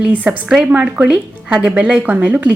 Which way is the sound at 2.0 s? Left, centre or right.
Right.